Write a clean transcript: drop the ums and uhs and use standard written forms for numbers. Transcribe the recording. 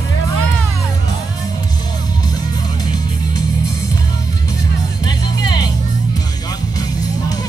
That's okay.